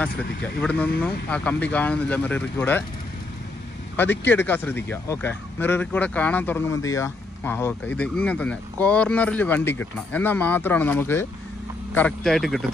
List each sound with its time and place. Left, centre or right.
0.6 s speech: centre
3.9 s speech: centre